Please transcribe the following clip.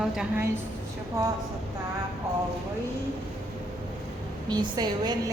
จะให้เฉพาะ staff only มีเซเว่น